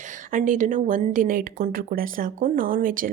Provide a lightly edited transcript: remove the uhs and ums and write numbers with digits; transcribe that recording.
And ಇದನ್ನು ಒಂದಿನ ಇಟ್ಕೊಂಡ್ರೂ ಕೂಡ ಸಾಕು. ನಾನ್ ವೆಜ್ಜಲ್ಲಿ.